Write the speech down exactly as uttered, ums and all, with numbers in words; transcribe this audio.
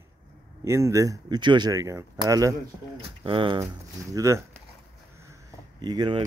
Endi uch yosh ekan. Hali ha, juda yigirma.